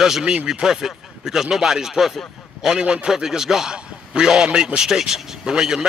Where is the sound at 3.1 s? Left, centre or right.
Centre.